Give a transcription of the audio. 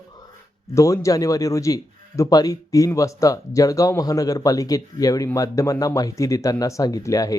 2 जानेवारी रोजी दुपारी 3 वाजता जळगाव महानगरपालिकेत यावेळी माध्यमांना माहिती देताना सांगितले आहे.